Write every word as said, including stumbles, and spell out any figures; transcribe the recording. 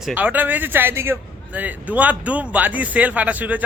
বারোটা বেজেছে, চারিদিকে মানে দুমা দুম বাজি সেল ফাটা শুরু হয়েছে।